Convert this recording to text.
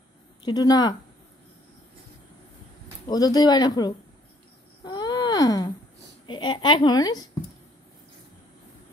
টিটু না, ও যতই বায়না করুক। এক মানুষ।